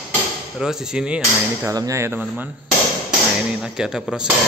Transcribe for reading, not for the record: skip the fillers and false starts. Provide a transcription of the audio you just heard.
Terus di sini, nah ini dalamnya ya teman-teman. Nah, ini lagi ada proses.